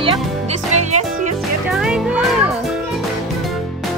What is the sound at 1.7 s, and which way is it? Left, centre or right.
Music, centre.